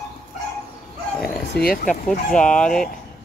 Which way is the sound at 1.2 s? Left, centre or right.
Left.